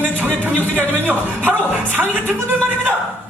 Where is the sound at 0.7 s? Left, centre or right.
Right.